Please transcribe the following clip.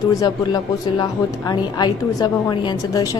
तुळजापूरला पोहोचलेलो आहोत आणि आई तुळजाभवानी यांचं दर्शन.